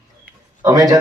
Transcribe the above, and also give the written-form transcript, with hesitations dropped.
અમે.